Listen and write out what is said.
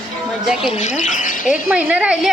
मजा केली ना? एक महिना राहिली.